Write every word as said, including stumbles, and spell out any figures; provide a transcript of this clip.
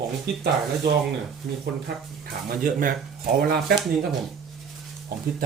ของพี่ต่ายระยองเนี่ยมีคนทักถามมาเยอะมากขอเวลาแป๊บนึงครับผม ของพี่